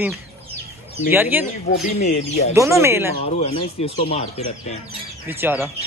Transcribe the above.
यार ये वो भी मेल ही है, दोनों मेल हैं। बीमार हुआ है ना, इसलिए उसको मारते रहते हैं बेचारा।